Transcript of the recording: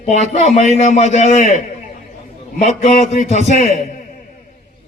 પાંચમા મહિનામાં જ્યારે મતગણતરી થશે.